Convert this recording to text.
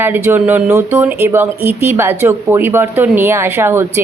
জন্য নতুন এবং ইতিবাচক পরিবর্তন নিয়ে আসা হচ্ছে।